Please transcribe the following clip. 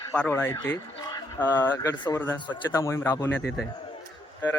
पारोळा येथे गडसंवर्धन स्वच्छता मोहीम राबवण्यात येत आहे. तर.